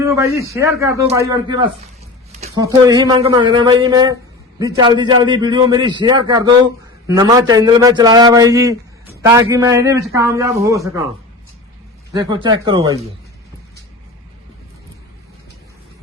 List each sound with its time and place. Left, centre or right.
0.0 s a man's voice: centre
12.1 s a man's voice: centre